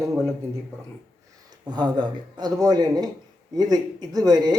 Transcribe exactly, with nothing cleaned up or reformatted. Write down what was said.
കൊല്ലത്തിന്റെ ഇപ്പുറം മഹാകാവ്യം. അതുപോലെ തന്നെ ഇത് ഇതുവരെ.